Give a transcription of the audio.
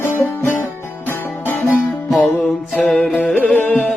Alın teri.